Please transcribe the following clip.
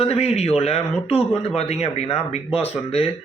இந்த வீடியோவில் முத்துவுக்கு வந்து பார்த்தீங்க அப்படின்னா பிக் பாஸ் வந்து